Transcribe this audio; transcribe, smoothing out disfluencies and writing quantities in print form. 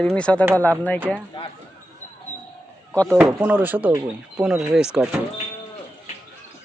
মিশা টাকা লাভ নাই কে। কত? 1500 তো হবই, 1500 স্কোয়ার ফিট।